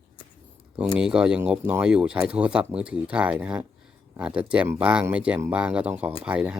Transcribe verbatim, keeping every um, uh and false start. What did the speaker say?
ตรงนี้ก็ยังงบน้อยอยู่ใช้โทรศัพท์มือถือถ่ายนะฮะ อาจจะแจ่มบ้างไม่แจ่มบ้างก็ต้องขออภัยนะฮะ